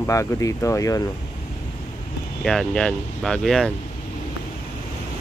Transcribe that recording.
Bago dito, yun. Yan, yan. Bago yan.